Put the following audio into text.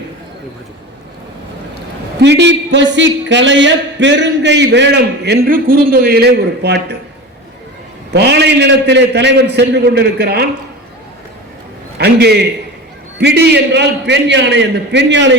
பிடி பசி களைய பெருங்கை வேழம் என்று குறுந்தொகையிலே ஒரு பாட்டு. பாலை நிலத்திலே தலைவன் சென்று கொண்டிருக்கிறான். அங்கே பிடி என்றால் பெண் யானை. அந்த பெண் யானை.